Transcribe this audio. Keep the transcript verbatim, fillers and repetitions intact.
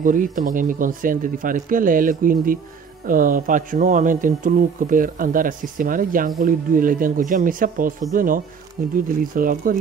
Algoritmo che mi consente di fare P L L, quindi eh, faccio nuovamente un to look per andare a sistemare gli angoli. Due li tengo già messi a posto, due no, quindi utilizzo l'algoritmo.